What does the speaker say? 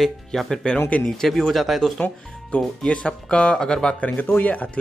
या फिर पैरों के नीचे भी हो जाता है दोस्तों। तो ये सब का अगर बात करेंगे तो ये।